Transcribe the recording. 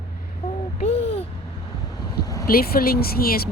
Oh, big. Lievelings hier.